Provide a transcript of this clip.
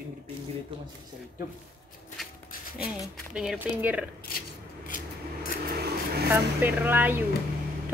Pinggir-pinggir itu masih bisa hidup. Nih, pinggir-pinggir hampir layu.